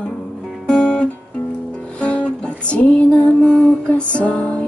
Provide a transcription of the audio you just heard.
마치 나무가 서.